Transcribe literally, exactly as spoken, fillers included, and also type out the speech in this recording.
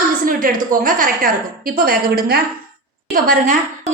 Whistle விட்டு எடுத்துக்கோங்க, கரெக்டாக இருக்கும். இப்போ வேக விடுங்க. இப்போ பாருங்க.